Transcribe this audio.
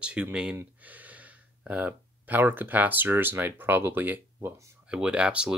Two main power capacitors, and I'd probably, well, I would absolutely